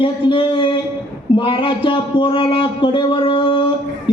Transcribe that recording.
घेतले. माराच्या पोराला कडेवर.